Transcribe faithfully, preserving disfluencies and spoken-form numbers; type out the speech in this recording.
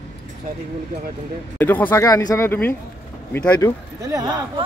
চাই থাকিবলগীয়া হয় তেন্তে। এইটো সঁচাকৈ আনিছানে তুমি মিঠাইটো?